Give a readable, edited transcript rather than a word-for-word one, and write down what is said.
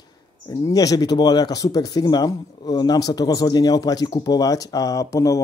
Nie, že by to bola nejaká super firma, nám sa to rozhodne neoplatí kupovať a po novom.